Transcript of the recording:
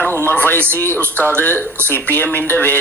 Umar Faizy Ustad CPM-ന്റെ.